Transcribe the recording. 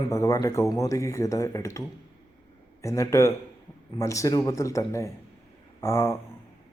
ഭഗവാന്റെ കൗമോദകി ഗദ എടുത്തു. എന്നിട്ട് മത്സ്യരൂപത്തിൽ തന്നെ ആ